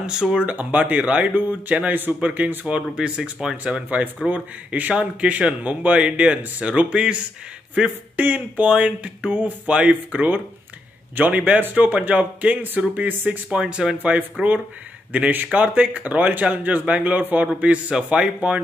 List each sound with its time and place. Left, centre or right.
0.0 s speech: centre
0.5 s speech: right
2.1 s speech: right
2.7 s speech: centre
4.3 s speech: right
13.6 s speech: centre
13.9 s speech: right
17.6 s speech: right